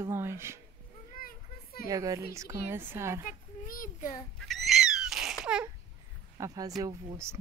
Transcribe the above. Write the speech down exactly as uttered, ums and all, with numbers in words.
Longe. E agora eles começaram Comida. A fazer o voo.